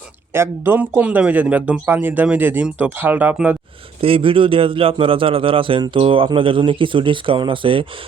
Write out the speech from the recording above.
একদম কম দামে দিয়ে দিম, একদম পানির দামে দিয়ে দিম। তো ফালটা আপনার, তো এই ভিডিও দেওয়া দিলে আপনারা যারা যারা আছেন, তো আপনাদের জন্য কিছু ডিসকাউন্ট আছে।